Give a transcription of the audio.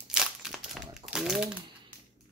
Kind of cool.